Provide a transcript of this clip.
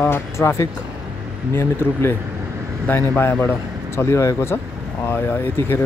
Traffic नियमित रूपले दाहिने बायाँबाट चलिरहेको छ। यतिखेर।